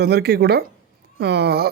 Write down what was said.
అందరికీ కూడా.